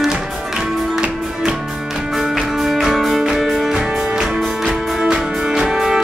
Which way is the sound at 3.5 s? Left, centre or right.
Centre.